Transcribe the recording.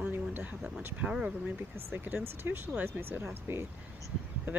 Anyone to have that much power over me because they could institutionalize me, so it'd have to be a